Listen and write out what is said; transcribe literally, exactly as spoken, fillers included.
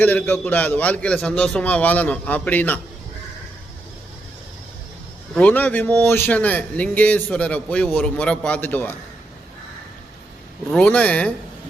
இருக்கக்கூடாது, வாழ்க்கையில் சந்தோஷமாக வாழணும் அப்படின்னா ருண விமோசன லிங்கேஸ்வரரை போய் ஒரு முறை பார்த்துட்டு வா. ருண.